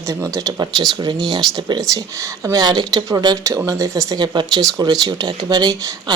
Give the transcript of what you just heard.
মধ্যে এটা পারচেস করে নিয়ে আসতে পেরেছি। আমি আরেকটা প্রোডাক্ট ওনাদের কাছ থেকে পারচেস করেছি, ওটা একেবারেই।